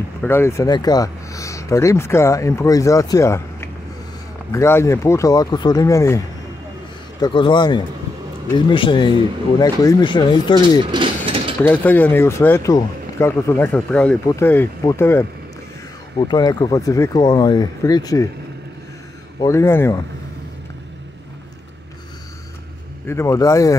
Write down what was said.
Radi se neka rimska improvizacija gradnje puta, ovako su Rimljani takozvani izmišljeni u nekoj izmišljenoj istoriji, predstavljeni u svetu kako su nekad pravili puteve u toj nekoj falsifikovanoj priči o Rimljanima. Idemo dalje.